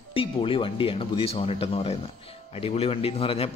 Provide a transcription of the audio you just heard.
അടിപൊളി വണ്ടിയാണ് പുതിയ സോണറ്റ് എന്ന് പറയുന്നത്. അടിപൊളി വണ്ടി എന്ന് പറഞ്ഞാൽ.